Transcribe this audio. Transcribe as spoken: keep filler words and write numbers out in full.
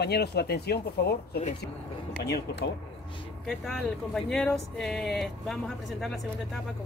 Compañeros, su atención, por favor. Su atención. Compañeros, por favor. ¿Qué tal, compañeros? Eh, vamos a presentar la segunda etapa.